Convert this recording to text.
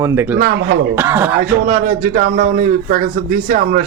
দেখলেন? না, ভালো। আইসে ওনার যেটা আমরা উনি প্যাকেজ দিয়েছে আমরা।